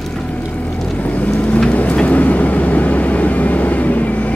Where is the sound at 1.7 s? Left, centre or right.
Left.